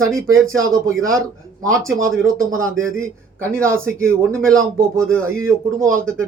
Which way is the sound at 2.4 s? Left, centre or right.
Right.